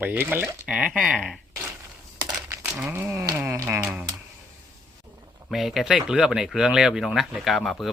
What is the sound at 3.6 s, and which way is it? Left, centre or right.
Speech, right.